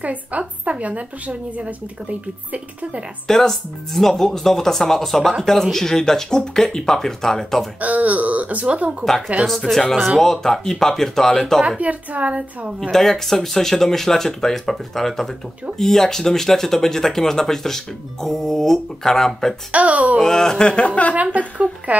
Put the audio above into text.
Jest odstawione, proszę nie zjadać mi tylko tej pizzy. I kto teraz? Teraz znowu ta sama osoba. I teraz musisz jej dać kubkę i papier toaletowy. Złotą kubkę. Tak, to jest specjalna złota i papier toaletowy. I papier toaletowy. I tak jak sobie się domyślacie, tutaj jest papier toaletowy, tu. Tu? I jak się domyślacie, to będzie taki, można powiedzieć, troszkę karampet. Karampet kubka.